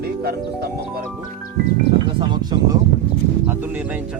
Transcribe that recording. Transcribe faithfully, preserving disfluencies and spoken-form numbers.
Current స్తంభం వరకు సంఘ సమక్షంలో హద్దులు నిర్ణయించడం.